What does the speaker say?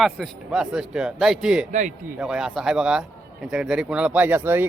62. 62. दायटी. दायटी. हे बघा, असं आहे बघा. त्यांच्याकडे जरी कुणाला पाहिजे असलं.